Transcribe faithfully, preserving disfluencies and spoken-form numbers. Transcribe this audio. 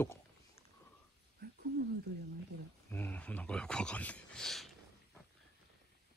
か。え、雲の糸じゃないこれ。うん、なんかよくわかんない。